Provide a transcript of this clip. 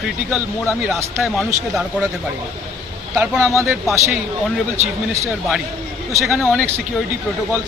Critical মোড়, আমি রাস্তায় মানুষকে দাঁড় করাতে পারি না। তারপর আমাদের পাশেই অনারেবল চিফ মিনিস্টারের বাড়ি, তো সেখানে অনেক সিকিউরিটি প্রোটোকল।